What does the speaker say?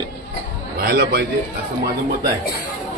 व्हायला पाहिजे असं माझं मत आहे.